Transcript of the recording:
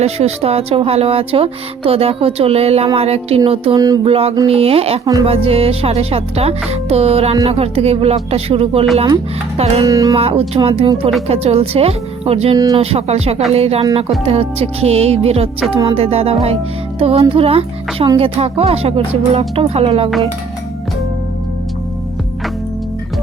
সুস্থ আছো, ভালো আছো। তো দেখো চলে এলাম আর একটি নতুন ব্লগ নিয়ে। এখন বাজে 7:30। তো রান্নাঘর থেকে ব্লগটা শুরু করলাম, কারণ মা উচ্চ মাধ্যমিক পরীক্ষা চলছে, ওর জন্য সকাল সকালেই রান্না করতে হচ্ছে, খেয়েই বেরোচ্ছে তোমাদের দাদা ভাই। তো বন্ধুরা সঙ্গে থাকো, আশা করছি ব্লগটা ভালো লাগবে।